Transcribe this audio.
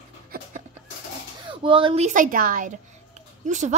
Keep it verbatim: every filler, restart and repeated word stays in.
Well, at least I died. You survived.